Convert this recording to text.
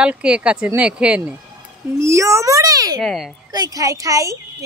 Cake আছে, নে খেয়ে নে। মিও আমোরে? হ্যাঁ। কই খাই খাই।